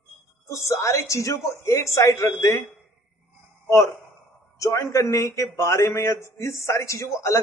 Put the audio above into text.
तो सारी चीज़ों को एक साइड रख दें और ज्वाइन करने के बारे में या इस सारी चीज़ों को अलग।